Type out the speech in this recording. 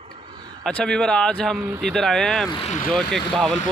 अच्छा व्यूअर, आज हम इधर आए हैं जो कि एक बहावलपुर।